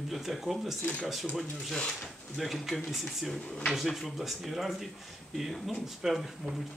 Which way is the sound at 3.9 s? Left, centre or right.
Centre.